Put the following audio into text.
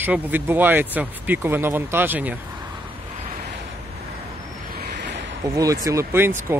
Що відбувається в пікове навантаження по вулиці Липинського.